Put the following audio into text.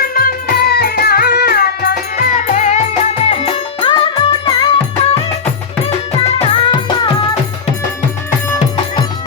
আনন্দে আনন্দে রে।